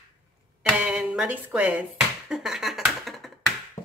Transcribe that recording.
And muddy squares.